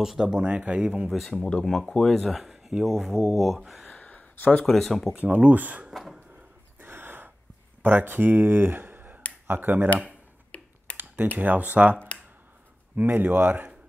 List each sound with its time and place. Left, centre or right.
0.0 s speech: centre
1.6 s speech: centre
3.8 s a sound: left
4.6 s speech: centre
5.1 s speech: right
6.8 s gasp: right
7.8 s speech: right
10.5 s finger snapping: left
10.9 s computer keyboard: left
11.3 s speech: right